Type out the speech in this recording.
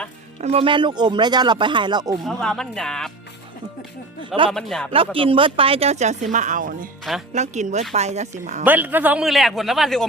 มันบ่แม่นลูกอมแล้วเจ้า เราไปให้เราอม แล้วว่ามันหยาบ แล้วว่ามันหยาบ เรากินเบิดไปเจ้าจะสิมาเอานี่ ฮะ เรากินเบิดไปเจ้าสิมาเอา เบิดละสองมื้อแรกพุ่นแล้วว่าสิอม